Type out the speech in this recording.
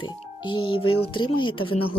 І ви отримаєте винагороду.